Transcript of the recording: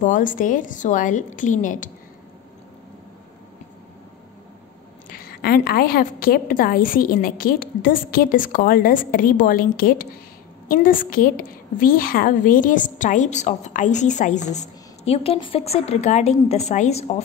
Balls there, so I'll clean it. And I have kept the IC in a kit. This kit is called as reballing kit. In this kit, we have various types of IC sizes. You can fix it regarding the size of